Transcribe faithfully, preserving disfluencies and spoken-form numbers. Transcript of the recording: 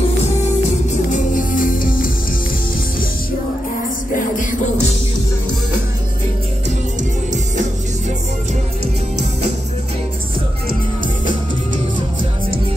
Get your ass back.